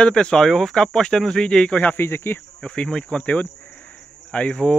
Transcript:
Pessoal, eu vou ficar postando os vídeos aí que eu já fiz aqui. Eu fiz muito conteúdo. Aí vou.